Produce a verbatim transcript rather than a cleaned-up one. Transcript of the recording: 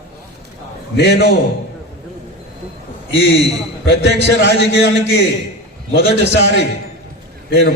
నేను ఈ ప్రత్యక్ష రాజకీయానికి మొదటిసారి నేను.